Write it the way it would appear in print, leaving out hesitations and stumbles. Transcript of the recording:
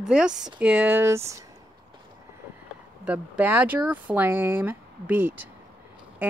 This is the Badger Flame beet.